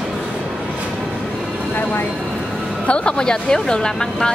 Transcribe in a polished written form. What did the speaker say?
Quay quay. Thứ không bao giờ thiếu được là măng tây.